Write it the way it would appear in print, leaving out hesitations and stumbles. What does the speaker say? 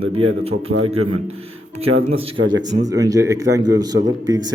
Bir yerde toprağa gömün. Bu kağıdı nasıl çıkaracaksınız? Önce ekran görüntüsü alıp bilgisayar